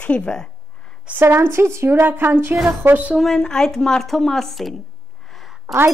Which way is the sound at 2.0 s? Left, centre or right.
Right.